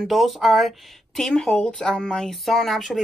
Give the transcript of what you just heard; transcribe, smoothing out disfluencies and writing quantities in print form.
Those are Tim Holtz. My son actually